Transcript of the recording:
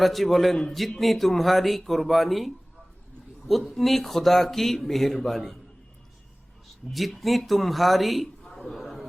করাচি বলেন, জিতনি তুমহারি কোরবানি উতনি খোদা কি মেহেরবানি। জিতনি তুমহারি।